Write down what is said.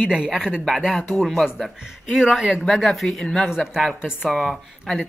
ده هي اخدت بعدها to المصدر. إيه رأيك بقى في المغزى بتاع القصة؟ قالت.